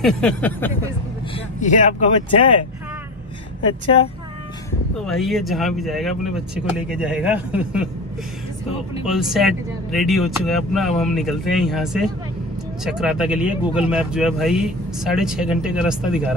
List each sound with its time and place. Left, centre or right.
0.0 s speech: centre
1.6 s speech: left
3.8 s speech: centre
4.9 s speech: centre
9.0 s speech: centre